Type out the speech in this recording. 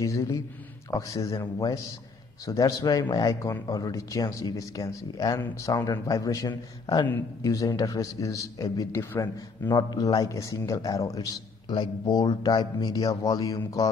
Easily OxygenOS. So that's why my icon already changed, you guys can see. And sound and vibration and user interface is a bit different, not like a single arrow. It's like bold type, media, volume, call.